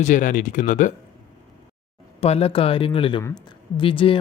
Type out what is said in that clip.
ചേരാനിരിക്കുന്നത്. പല കാര്യങ്ങളിലും വിജയം.